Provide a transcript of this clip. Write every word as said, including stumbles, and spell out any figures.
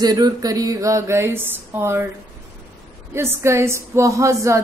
जरूर करिएगा गाइस। और यस गाइस, बहुत ज्यादा।